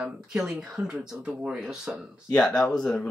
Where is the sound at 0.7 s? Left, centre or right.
Centre.